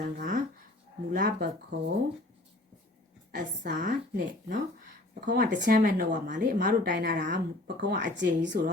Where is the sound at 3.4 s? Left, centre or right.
Right.